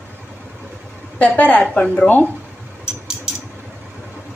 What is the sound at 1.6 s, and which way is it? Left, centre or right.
Speech, centre.